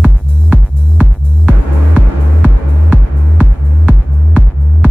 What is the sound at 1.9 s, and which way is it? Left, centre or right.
Music, right.